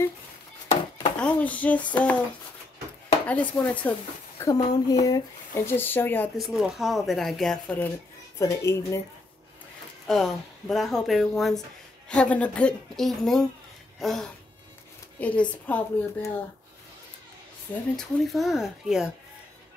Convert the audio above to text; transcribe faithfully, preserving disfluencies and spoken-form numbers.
I was just, uh, I just wanted to come on here and just show y'all this little haul that I got for the for the evening. Uh, but I hope everyone's having a good evening. Uh, it is probably about seven twenty-five. Yeah.